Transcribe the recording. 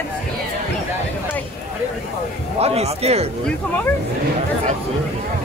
I'd be scared. You come over? Absolutely.